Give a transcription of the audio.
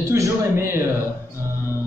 Toujours aimé.